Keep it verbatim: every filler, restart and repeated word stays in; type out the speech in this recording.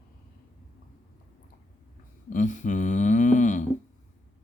อือหือ